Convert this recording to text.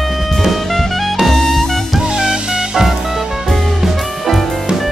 (no speech)